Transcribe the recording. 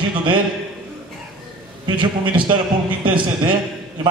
Dele, pediu para o Ministério Público interceder.